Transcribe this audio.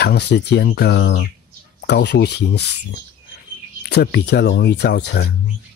长时间的高速行驶，这比较容易造成。